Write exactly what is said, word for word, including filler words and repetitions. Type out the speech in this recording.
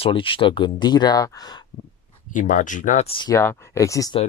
Solicită gândirea, imaginația, există.